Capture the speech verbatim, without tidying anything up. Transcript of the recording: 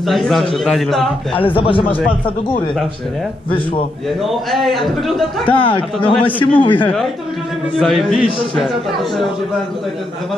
Zawsze Daniel. Ale zobacz, że masz palca do góry. Zawsze, nie? Wyszło. No ej, a to wygląda tak. Tak, no właśnie mówię. Zajebiście.